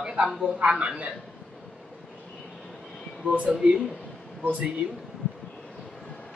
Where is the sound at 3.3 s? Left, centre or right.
Right.